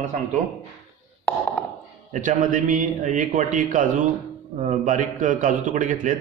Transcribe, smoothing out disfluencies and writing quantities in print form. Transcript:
सांगतो, याच्यामध्ये मी एक वाटी काजू बारीक काजू तुकडे घेतलेत.